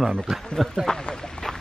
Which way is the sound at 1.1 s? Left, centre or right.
Left.